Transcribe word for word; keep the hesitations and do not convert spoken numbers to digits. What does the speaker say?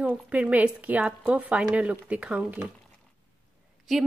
फिर मैं इसकी आपको फाइनल लुक दिखाऊंगी। ये।